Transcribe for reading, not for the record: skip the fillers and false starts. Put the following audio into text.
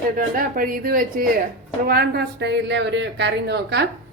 ഇട്ടിട്ടുണ്ട്. അപ്പോൾ ഇത് വെച്ച് ട്രിവാൻഡ്രം സ്റ്റൈലിലെ ഒരു കറി നോക്കാം.